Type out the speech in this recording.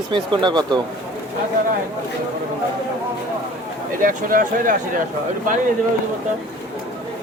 কিসমিস কোনটা কত? এটা 100 টাকা, এটা 80 টাকা। একটু পানি নিতে পারবি।